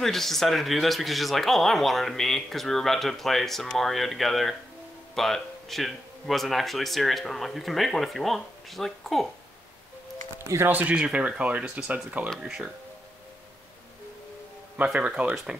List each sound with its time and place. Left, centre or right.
0.0 s speech: centre
10.7 s speech: right
11.0 s speech: centre
12.4 s speech: centre
15.0 s speech: right